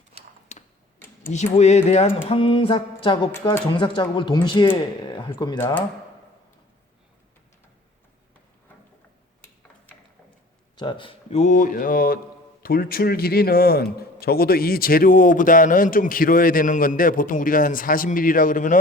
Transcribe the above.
25에 대한 황삭 작업과 정삭 작업을 동시에 할 겁니다. 자, 요 돌출 길이는 적어도 이 재료보다는 좀 길어야 되는 건데, 보통 우리가 한 40mm라 그러면은